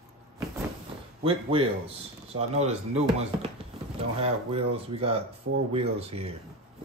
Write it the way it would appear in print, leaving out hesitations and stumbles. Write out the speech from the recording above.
With wheels. So I know there's new ones don't have wheels. We got 4 wheels here.